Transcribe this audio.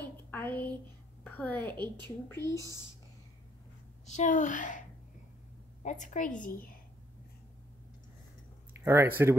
I put a two-piece. So that's crazy. All right, so did